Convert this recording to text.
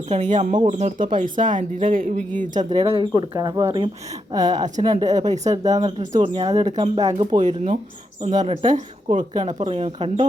ഈ അമ്മ കൊടുത്തു കൊടുത്ത പൈസ ആൻറ്റിയുടെ ഈ ചന്ദ്രയുടെ കയ്യിൽ കൊടുക്കുകയാണ്. അപ്പോൾ പറയും, അച്ഛൻ എന്റെ പൈസ ഇതാന്ന് പറഞ്ഞിട്ട് ഞാനത് എടുക്കാൻ ബാങ്കിൽ പോയിരുന്നു എന്ന് പറഞ്ഞിട്ട് കൊടുക്കുകയാണ്. അപ്പോൾ പറയും, കണ്ടോ.